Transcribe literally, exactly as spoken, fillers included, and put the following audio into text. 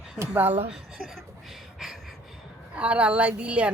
ভালো। আর আল্লাহ দিলে।